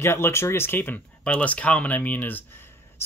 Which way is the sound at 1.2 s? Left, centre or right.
Centre.